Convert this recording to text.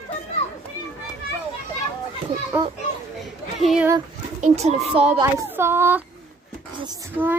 Up here into the 4x4. This.